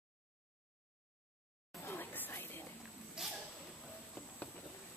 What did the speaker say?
All excited.